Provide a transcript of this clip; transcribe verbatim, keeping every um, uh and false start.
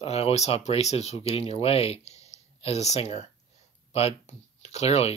I always thought braces would get in your way as a singer, but clearly.